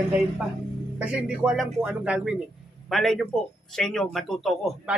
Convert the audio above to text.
Pagandahin pa. Kasi hindi ko alam kung anong gagawin eh. Malay nyo po, sa inyo, matuto ko.